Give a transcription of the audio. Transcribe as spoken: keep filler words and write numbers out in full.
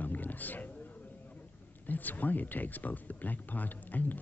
Guinness. That's why it takes both the black part and